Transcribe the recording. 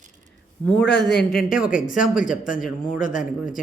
మూడోది ఏంటంటే ఒక ఎగ్జాంపుల్ చెప్తాను చూడు. మూడో దాని గురించి.